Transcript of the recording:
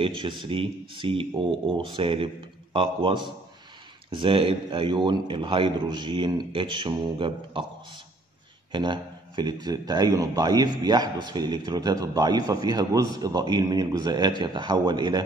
H3COO سالب aqueous زائد أيون الهيدروجين H موجب aqueous. هنا في التأين الضعيف بيحدث في الإلكتروليتات الضعيفة فيها جزء ضئيل من الجزيئات يتحول إلى.